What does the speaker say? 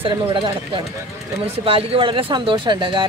മത്സരം ഇവിടെ നടത്തുകയാണ്. മുനിസിപ്പാലിറ്റിക്ക് വളരെ സന്തോഷമുണ്ട്. കാരണം